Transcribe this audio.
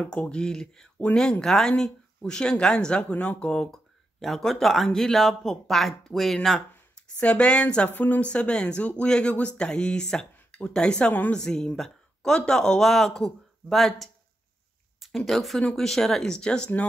Ugqokile, unengane, ushiye ngane zakho nogogo ya, kodwa angilapho. But wena sebenza, funa umsebenzi, uyeke kusidayisa, udayisa ngomzimba kodwa owakho. But into ekufuna ukuyishare is just know.